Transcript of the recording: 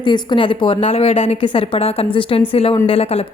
తీసుకుని అది పూర్ణాలు వేయడానికి సరిపడా కన్సిస్టెన్సీలో ఉండేలా.